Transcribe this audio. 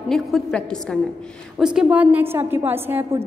आपने खुद प्रैक्टिस करना है। उसके बाद नेक्स्ट आपके पास है।